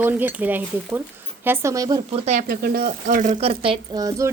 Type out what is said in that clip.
दोन घेतलेले आहेत एकूण. ह्या समय भरपूर ताई आपल्याकडं ऑर्डर करतायत. जोडी.